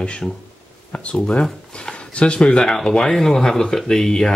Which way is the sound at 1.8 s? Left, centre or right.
Left.